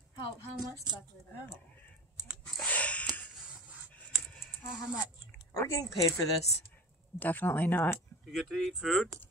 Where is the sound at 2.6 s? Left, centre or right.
Left.